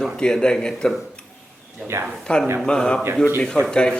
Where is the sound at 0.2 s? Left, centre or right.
Centre.